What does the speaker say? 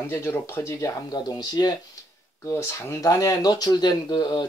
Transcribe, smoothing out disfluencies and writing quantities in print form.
강제적으로 퍼지게 함과 동시에 그 상단에 노출된 그